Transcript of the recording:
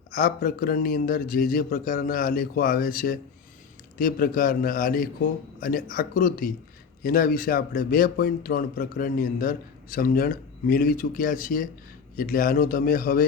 આ પ્રકરણની અંદર જે જે પ્રકારના આલેખો આવે છે તે પ્રકારના આલેખો અને આકૃતિ એના વિશે આપણે 2.3 પ્રકરણની અંદર સમજણ મેળવી ચૂક્યા છીએ. એટલે આનો તમે હવે.